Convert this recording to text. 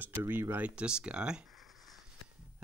Just to rewrite this guy.